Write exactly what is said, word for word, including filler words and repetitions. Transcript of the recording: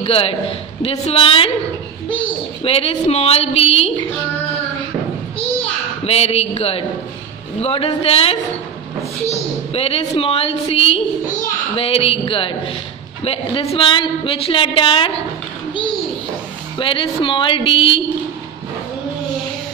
Good. This one? B. Where is small b? Uh, here. Very good. What is this? C. Where is small c? Here. Very good. This one, which letter? D. Where is small d?